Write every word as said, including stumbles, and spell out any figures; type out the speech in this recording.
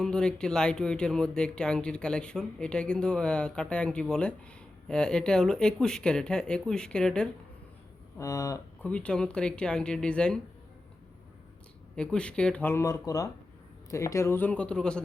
সুন্দর একটি লাইট ওয়েটের মধ্যে একটি আংটির কালেকশন। এটা কিন্তু কাটাই আংটি বলে। এটা হলো একুশ ক্যারেট। হ্যাঁ, একুশ ক্যারেটের খুবই চমৎকার একটি আংটির ডিজাইন, একুশ ক্যারেট হলমার্ক করা। তো এটার ওজন কতটুকু আছে?